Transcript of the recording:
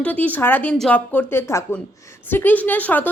মন্ত্রটি সারাদিন জপ করতে থাকুন। শ্রীকৃষ্ণের শত।